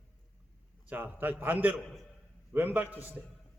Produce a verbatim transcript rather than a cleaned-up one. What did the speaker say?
자, 다시 반대로 왼발 two step.